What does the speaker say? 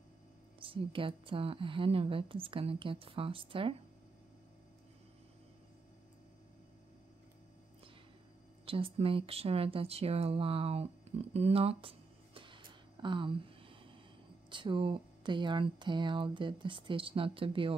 As you get a hang of it, it's gonna get faster. Just make sure that you allow not to the yarn tail, the stitch not to be